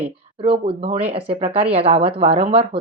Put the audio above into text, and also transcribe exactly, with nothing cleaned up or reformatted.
रोग उद्भवणे असे प्रकार या गावात वारंवार होत.